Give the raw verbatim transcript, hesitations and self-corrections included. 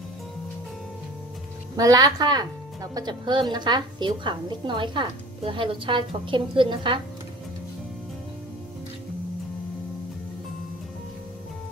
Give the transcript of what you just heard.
มะระค่ะเราก็จะเพิ่มนะคะซีอิ๊วขาวเล็กน้อยค่ะเพื่อให้รสชาติเขาเข้มขึ้นนะคะ